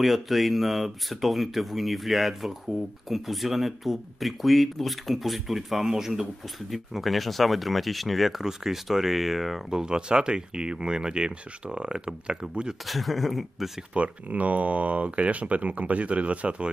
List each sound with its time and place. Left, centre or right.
0.0 s speech: centre
9.7 s speech: centre
12.8 s speech: centre
13.9 s speech: right